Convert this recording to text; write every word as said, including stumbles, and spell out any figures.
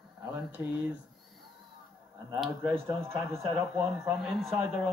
Alan Keyes. And now Greystones trying to set up one from inside their own.